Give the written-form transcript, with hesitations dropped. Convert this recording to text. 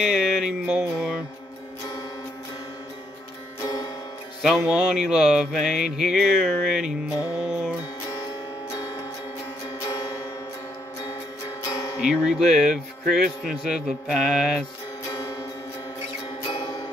Anymore. Someone you love ain't here anymore. You relive Christmas of the past.